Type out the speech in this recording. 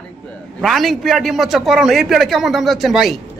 Running pair, ডিম বাচ্চা করানো। এই পেয়ারটা কেমন দাম যাচ্ছেন ভাই?